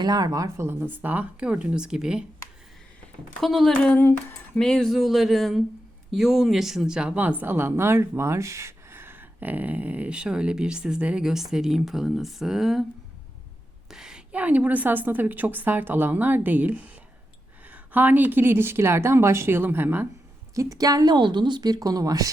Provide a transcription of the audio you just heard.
Neler var falınızda? Gördüğünüz gibi konuların, mevzuların yoğun yaşanacağı bazı alanlar var. Şöyle bir sizlere göstereyim falınızı. Yani burası aslında tabii ki çok sert alanlar değil. Hane ikili ilişkilerden başlayalım hemen. Gitgelli olduğunuz bir konu var.